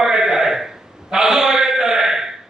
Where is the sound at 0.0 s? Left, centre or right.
Centre.